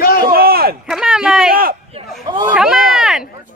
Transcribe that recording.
Come on. Come on, Mike. Come on.